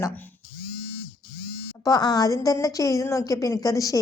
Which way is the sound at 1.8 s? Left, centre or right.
Left.